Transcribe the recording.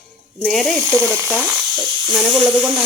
നേരെ ഇട്ട് കൊടുക്കുക. നനവുള്ളത് കൊണ്ടാണ്.